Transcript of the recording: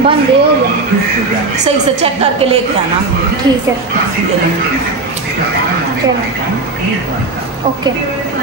बंद हो गया। सही से चेक करके लेके आना। ठीक है, चलो ओके।